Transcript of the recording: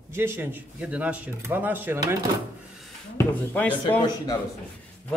10, 11, 12 elementów. Drodzy Państwo. Jeszcze kości narosło.